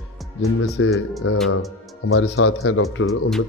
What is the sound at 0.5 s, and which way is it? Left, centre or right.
Speech, left.